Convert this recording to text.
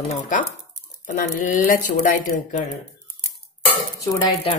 നോക്കാം. അപ്പം നല്ല ചൂടായിട്ട് നിൽക്കുകയാണ്, ചൂടായിട്ടാണ്.